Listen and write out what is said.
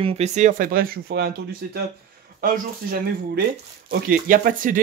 Mon PC. Enfin bref, je vous ferai un tour du setup un jour si jamais vous voulez. Ok, il n'y a pas de CD.